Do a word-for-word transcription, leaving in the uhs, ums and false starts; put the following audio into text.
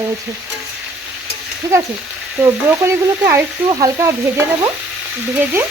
রয়েছে, ঠিক আছে। তো ব্রোকলিগুলোকে আরেকটু হালকা ভেজে নেব, ভেজে।